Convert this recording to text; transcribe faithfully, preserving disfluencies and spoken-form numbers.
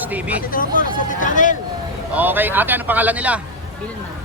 T V. Ito po, sa channel. Okay, ate, ano pangalan nila? Vilma.